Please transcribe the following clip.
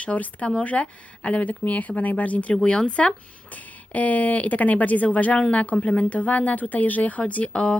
Szorstka może, ale według mnie chyba najbardziej intrygująca i taka najbardziej zauważalna, komplementowana. Tutaj jeżeli chodzi o